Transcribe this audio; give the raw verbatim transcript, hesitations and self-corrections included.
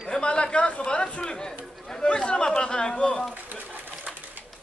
Ρε μαλάκα, σοβαρέψου λίγο. Πού είσαι ρε μα Παναθηναϊκό;